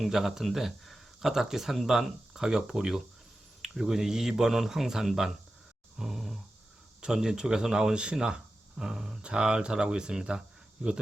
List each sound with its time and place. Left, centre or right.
0.0 s speech: centre
6.0 s grunt: centre
7.0 s speech: centre